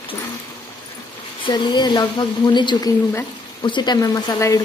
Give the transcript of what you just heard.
चलिए लगभग भून ही चुकी हूँ मैं, उसी टाइम मैं मसाला ऐड।